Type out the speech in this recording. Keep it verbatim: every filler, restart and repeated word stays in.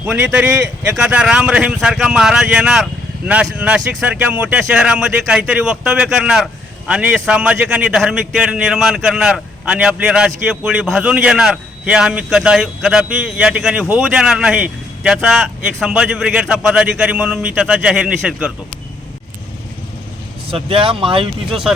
कुणीतरी एखादा राम रहीमसारखा महाराज येणार, नाश नाशिकसारख्या मोठ्या शहरामध्ये काहीतरी वक्तव्य करणार आणि सामाजिक आणि धार्मिक तेढ निर्माण करणार आणि आपली राजकीय पोळी भाजून घेणार, हे आम्ही कदा कदापि या ठिकाणी होऊ देणार नाही. त्याचा एक संभाजी ब्रिगेडचा पदाधिकारी म्हणून मी त्याचा जाहीर निषेध करतो. सध्या महायुतीचं सरकार.